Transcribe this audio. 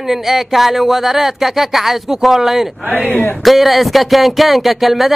Ee kaalin wadareedka ka kaxa isku koollayne qiira iska keenkeenka kelmadaha.